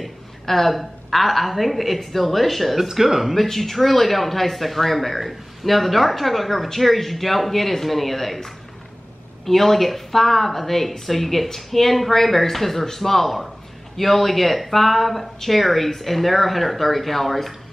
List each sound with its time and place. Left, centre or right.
0.0 s speech: centre
3.5 s speech: centre
9.5 s speech: centre